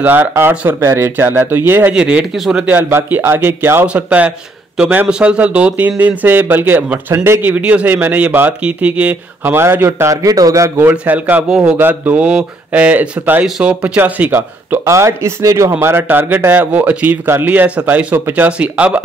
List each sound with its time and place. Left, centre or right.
0.0 s speech: right
1.9 s speech: centre
2.3 s a man's voice: centre
2.6 s speech: right
3.8 s speech: centre
10.2 s a man's voice: right
11.1 s speech: centre
11.4 s speech: centre; by 14.8 s right
14.9 s speech: right; by 19.0 s centre